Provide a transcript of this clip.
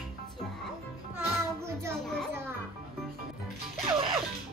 あー、ぐちゃぐちゃ。